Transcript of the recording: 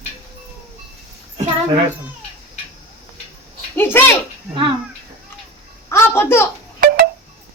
సరే. సరే స్వామి. ఇచ్చేయ్. ఆ. ఆ పొద్దు.